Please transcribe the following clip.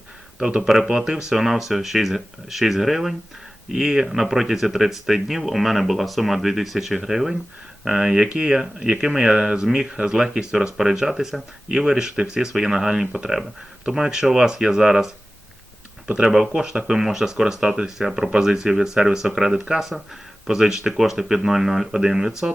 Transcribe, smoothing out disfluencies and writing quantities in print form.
Тобто переплатив всього-навсього 6 гривень, і на протязі 30 днів у мене була сума 2000 гривень, якими я зміг з легкістю розпоряджатися і вирішити всі свої нагальні потреби. Тому якщо у вас є зараз потреба в коштах, ви можете скористатися пропозицією від сервісу Кредит Каса, позичити кошти під 0,01%.